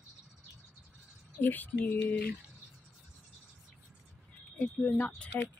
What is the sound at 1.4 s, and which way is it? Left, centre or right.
Speech, left.